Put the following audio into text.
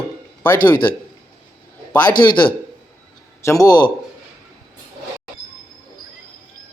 पाय ठेव इथं, पाय ठेव इथं शंभू.